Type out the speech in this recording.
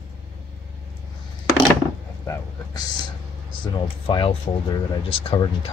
If that works. This is an old file folder that I just covered in